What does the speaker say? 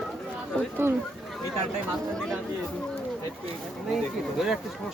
পুতুল।